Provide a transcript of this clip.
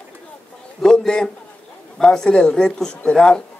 Donde va a ser el reto superar.